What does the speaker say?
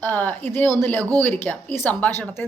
ഇതിനെ ഒന്ന് ലഘൂകരിക്കാം, ഈ സംഭാഷണത്തെ.